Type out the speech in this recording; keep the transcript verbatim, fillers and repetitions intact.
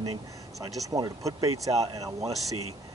So I just wanted to put baits out, and I want to see.